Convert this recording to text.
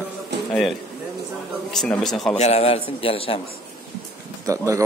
Hayır. Ikkisidan birisini xolos. Kelaversin, kelishamiz.